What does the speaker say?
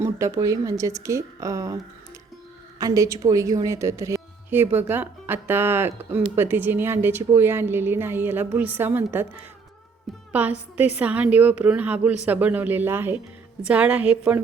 मुट्टा पोळी म्हणजेच की अंड्याची पोळी घेऊन येतो. तर हे बघा, आता पतीजीने अंड्याची पोळी आणलेली नाही, याला बुलसा म्हणतात. 5 ते 6 अंडी वापरून हा बुलसा बनवलेला आहे. जाड आहे पण.